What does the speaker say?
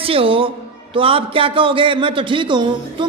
हो, तो आप क्या कहोगे? मैं तो ठीक हूँ, तुम।